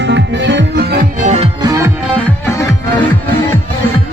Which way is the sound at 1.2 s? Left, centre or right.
Right.